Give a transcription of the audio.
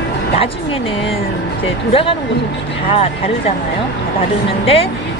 나중에는 이제 돌아가는 곳은 또 다 다르잖아요. 다 다르는데.